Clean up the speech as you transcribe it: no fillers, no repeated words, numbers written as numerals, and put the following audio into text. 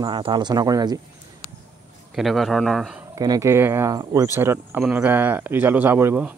এটা আলোচনা কৰিম আজি, কেনেকুৱা ধৰণৰ, কেনেকৈ ৱেবছাইটত আপোনালোকে ৰিজাল্টটো চাব পাৰিব।